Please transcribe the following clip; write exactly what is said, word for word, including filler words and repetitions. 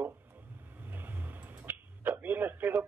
También les pido.